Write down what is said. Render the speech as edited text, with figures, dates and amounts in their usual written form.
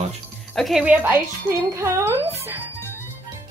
Okay, we have ice cream cones.